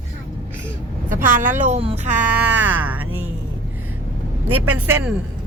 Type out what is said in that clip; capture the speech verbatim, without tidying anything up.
สะพานละลมค่ะ นี่ นี่เป็นเส้น